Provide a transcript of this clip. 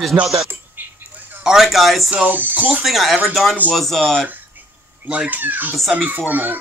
Is not that. Alright guys, so cool thing I ever done was, like, the semi-formal.